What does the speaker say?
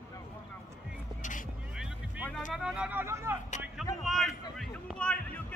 No. Come away! Come away!